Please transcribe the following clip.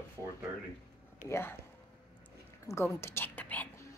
4:30. Yeah. I'm going to check the bed.